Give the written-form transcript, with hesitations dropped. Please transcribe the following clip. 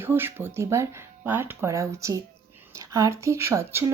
বৃহস্পতিবার পাঠ করা উচিত। আর্থিক সচ্ছল।